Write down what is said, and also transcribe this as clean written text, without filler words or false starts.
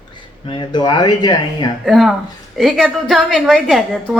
મેં તો આવી જાય અહીંયા. હા, એ કે તું જમીન વહી જાજે તું.